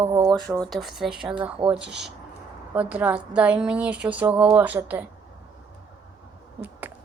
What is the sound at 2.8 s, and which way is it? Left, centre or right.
A woman's voice, centre.